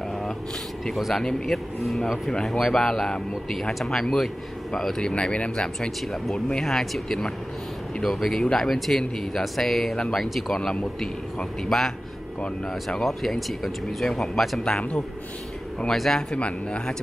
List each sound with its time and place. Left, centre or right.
0.9 s a man's voice: centre
5.1 s speech: left
5.8 s a man's voice: centre
13.0 s speech: centre
14.6 s speech: left
15.9 s a man's voice: centre
16.3 s speech: left